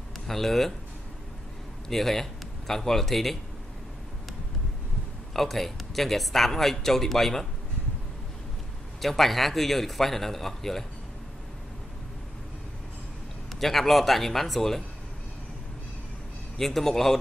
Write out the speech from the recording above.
ខាងលើនេះឃើញទេ account quality នេះ។ OK អញ្ចឹង get start មកហើយចូលទី3មក។អញ្ចឹងបញ្ហាគឺយើង request នៅហ្នឹងទាំងអស់យល់ទេ?អញ្ចឹង upload តាញបានស្រួលទេយើងទៅមុខរហូត។